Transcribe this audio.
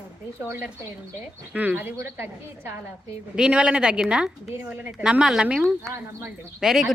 Shoulder pain ఉండే, అది కూడా తగ్గి చాలా ఫ్రీ. దీనివల్లనే తగ్గిందా? దీని వల్లనే. నమ్మాలనా మేము? నమ్మండి. Very good.